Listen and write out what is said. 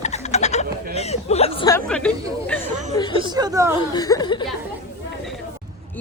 What's happening? Düşüyordum.